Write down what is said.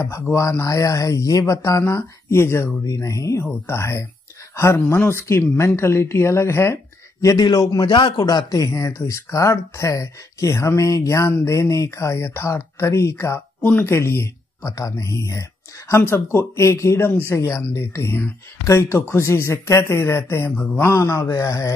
भगवान आया है ये बताना ये जरूरी नहीं होता है। हर मनुष्य की मेंटलिटी अलग है। यदि लोग मजाक उड़ाते हैं तो इसका अर्थ है कि हमें ज्ञान देने का यथार्थ तरीका उनके लिए पता नहीं है। हम सबको एक ही ढंग से ज्ञान देते हैं। कई तो खुशी से कहते ही रहते हैं भगवान आ गया है।